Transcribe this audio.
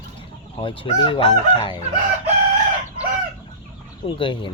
หอยเชอรี่วางไข่นะครับ เพิ่งเคยเห็น